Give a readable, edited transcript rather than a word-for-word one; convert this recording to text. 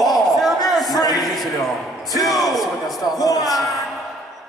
Все вместе. Победителем 2, 1.